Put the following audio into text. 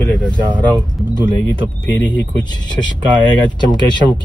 लेकर जा रहा हूँ, धुलेगी तो फिर ही कुछ शशका आएगा, चमके शमके।